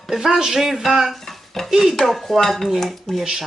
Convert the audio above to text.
Warzywa i dokładnie mieszamy.